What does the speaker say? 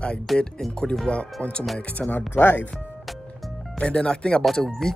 I did in Cote d'Ivoire onto my external drive. And then I think about a week